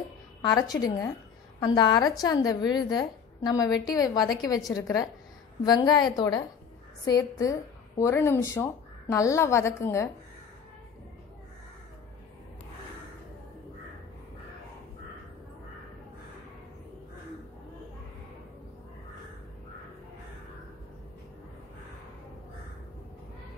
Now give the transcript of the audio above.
அரைச்சிடுங்க. அந்த அரைச்ச அந்த விழுதை நம்ம வெட்டி வதக்கி வச்சிருக்கிற வெங்காயத்தோட சேர்த்து ஒரு நிமிஷம் நல்லா வதக்குங்க.